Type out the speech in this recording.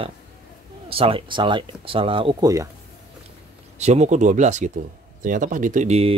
Salah ukur ya. Xiaomi ukur 12 gitu. Ternyata pas di